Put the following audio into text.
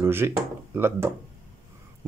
Loger là-dedans.